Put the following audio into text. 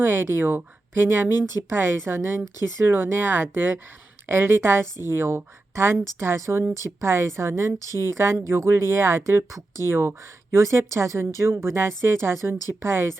느무엘이요, 베냐민 지파에서는 기슬론의 아들 엘리닷이요, 단 자손 지파에서는 지휘관 요글리의 아들 북기요, 요셉 자손 중 므낫세 자손 지파에서는.